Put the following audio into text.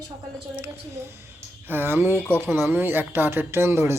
সকালে চলে গেছিলো। হ্যাঁ, আমি কখন, আমি ওই 1টা 8-এর ট্রেন ধরেছি।